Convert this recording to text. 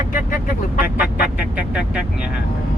แก๊กแก๊กแก๊กหรือ แก๊กแก๊กแก๊กแก๊กแก๊กแก๊กแก๊กเงี้ยฮะ